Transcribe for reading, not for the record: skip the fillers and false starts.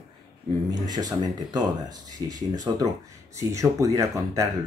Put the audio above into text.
minuciosamente todas. Si yo pudiera contar